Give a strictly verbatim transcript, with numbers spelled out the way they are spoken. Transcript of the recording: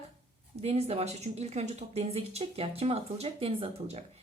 Deniz'le başlayacak. Çünkü ilk önce top denize gidecek ya. Kime atılacak? Denize atılacak.